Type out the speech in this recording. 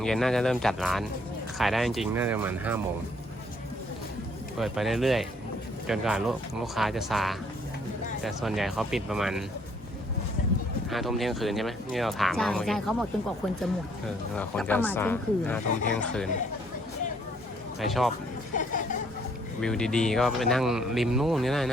เย็นน่าจะเริ่มจัดร้าน ขายได้จริงๆ น่าจะประมาณ5 โมง เปิดไปเรื่อยๆ จนกว่าลูกค้าจะซา แต่ส่วนใหญ่เขาปิดประมาณ5 ทุ่มเที่ยงคืนใช่ไหมนี่เราถาม ใช่ เขาเมื่อกี้ ใช่เขาบอกจนกว่าคนจะหมด เออคน ก็ประมาณ จะซา เที่ยงคืน 5 ทุ่มเที่ยงคืน ใครชอบวิวดีๆ ก็ไปนั่งริมนู่นนี่ได้นะ